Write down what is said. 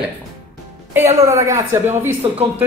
Telefono. E allora ragazzi, abbiamo visto il contenuto.